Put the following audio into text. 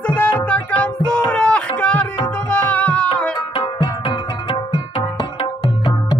زه درته کمزوری ښکارېدمه.